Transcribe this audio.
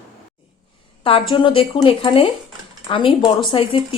তার জন্য দেখুন এখানে আমি বড় সাইজের